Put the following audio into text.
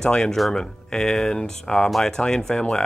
Italian-German, and my Italian family,